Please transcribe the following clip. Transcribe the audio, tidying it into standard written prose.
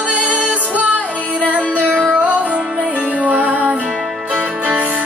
Is wide and the road may wind.